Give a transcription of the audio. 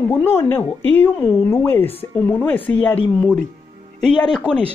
Ngo noneho iyo umuntu wese iyo ari muri, iyo arekonesheje.